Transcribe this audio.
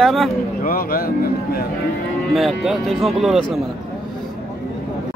Yo'q, unga bitmayapti. Bitmayapti. Telefon qilaverasizlar mana.